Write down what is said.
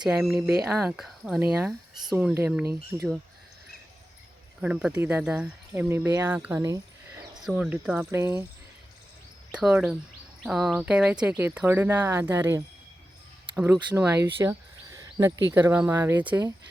છે એમની બે આંખ અને આ સૂંઢ એમની. જો ગણપતિ દાદા, એમની બે આંખ અને સૂંઢ. તો આપણે થડ કહેવાય છે કે થડના આધારે વૃક્ષનું આયુષ્ય નક્કી કરવામાં આવે છે.